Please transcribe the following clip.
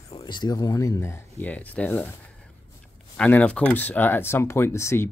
Is the other one in there? Yeah, it's there. Look. And then, of course, at some point the